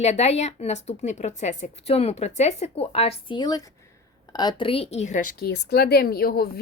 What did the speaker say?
Виглядає наступний процесик. В цьому процесику аж цілих три іграшки. Складемо його в